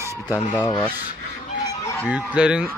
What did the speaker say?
Bir tane daha var. Büyüklerin.